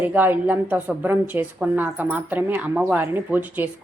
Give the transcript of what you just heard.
ఇల్లంతా శుభ్రం చేసుకున్నాక మాత్రమే అమ్మవారిని పూజ చేసుకో.